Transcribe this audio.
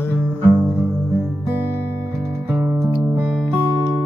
(no speech)